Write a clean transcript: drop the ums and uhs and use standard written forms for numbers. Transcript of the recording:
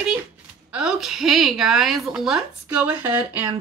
Okay, guys, let's go ahead and